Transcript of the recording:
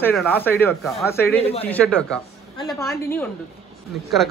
ആ സൈഡ് വെക്കാം, ആ side T shirt വെക്കാം. അല്ല, പാന്റ് ഇനിയും ഉണ്ട്. നിക്കറൊക്കെ.